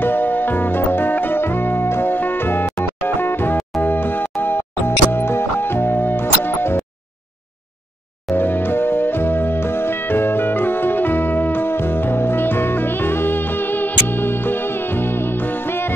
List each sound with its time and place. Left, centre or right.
0.0 s music: left
8.4 s music: left